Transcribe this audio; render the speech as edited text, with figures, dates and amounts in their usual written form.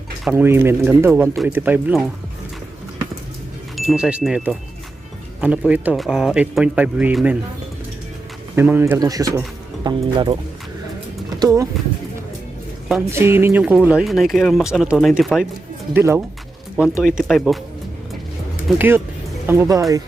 Pang women. Ang ganda, oh, 1,285 lang, oh. Anong size na ito? Ano po ito? 8.5 women. May mga ganitong shoes, oh. Pang laro. Ito, oh. Pansinin yung kulay. Nike Air Max ano to? 95. Dilaw. 1,285, oh. Ang cute. Ang babae.